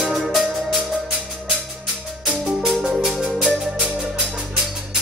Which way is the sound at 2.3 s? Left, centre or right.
Centre.